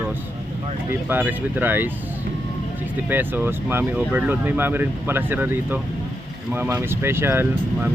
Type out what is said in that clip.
Beef pares with rice, 60 pesos. Mami overload. May mami rin po pala sila rito. Yung mga mami special, mami.